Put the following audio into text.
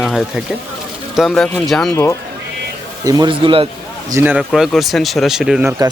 হয়ে থাকে। তো আমরা এখন জানবো এই মরিচগুলা যিনারা ক্রয় করছেন সরাসরি ওনার কাছ।